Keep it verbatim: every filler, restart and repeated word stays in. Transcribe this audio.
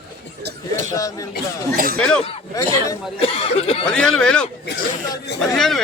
వేలు, పదిహేను వేలు, పదిహేను.